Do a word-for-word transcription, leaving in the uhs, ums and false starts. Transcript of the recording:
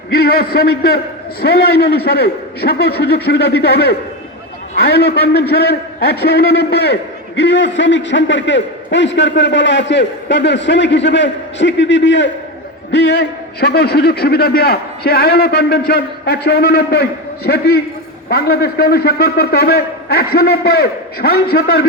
গৃহ শ্রমিকদের শ্রম আইন অনুসারে সকল সুযোগ সুবিধা দিতে হবে। আইএলও কনভেনশনের একশো উননব্বই গৃহ শ্রমিক সম্পর্কে পরিষ্কার করে বলা আছে, তাদের শ্রমিক হিসেবে স্বীকৃতি দিয়ে দিয়ে সকল সুযোগ সুবিধা দেওয়া। সে আইএলও কনভেনশন একশো উননব্বই, সেটি বাংলাদেশকে অনুস্বাক্ষর করতে হবে। একশো নব্বই সহিংসতার।